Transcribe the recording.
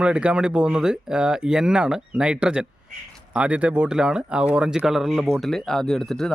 നമ്മൾ എടുക്കാൻ വേണ്ടി പോകുന്നത് N ആണ്, നൈട്രജൻ. ആദ്യത്തെ ബോട്ടിലാണ്, ആ ഓറഞ്ച് കളറുള്ള ബോട്ടിൽ ആദ്യം എടുത്തിട്ട്.